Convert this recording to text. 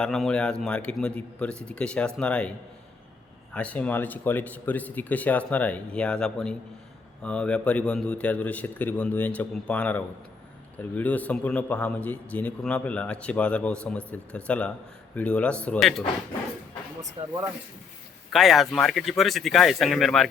कारणामुळे आज मार्केटमध्ये परिस्थिती कशी असणार आहे, असे मालाची क्वालिटीची परिस्थिती कशी असणार आहे, हे आज आपण व्यापारी बंधू त्याचबरोबर शेतकरी बंधू यांच्याकडून पाहणार आहोत. तर व्हिडिओ संपूर्ण पहा, म्हणजे जेणेकरून आपल्याला आजचे बाजारभाव समजतील. तर चला, व्हिडिओला सुरुवात करू. नमस्कार, बोला ना. काय आज मार्केटची परिस्थिती काय आहे संगमनेर मार्केट?